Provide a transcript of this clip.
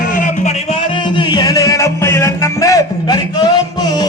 பணி வருது ஏழேலம் மயிலண்ணம்மே கரிகோம்பு.